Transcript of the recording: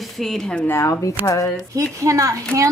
Feed him now because he cannot handle.